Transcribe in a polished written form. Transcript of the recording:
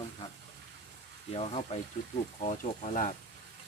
ครับ เดี๋ยวเข้าไปจุดธูปขอโชคขอลาภ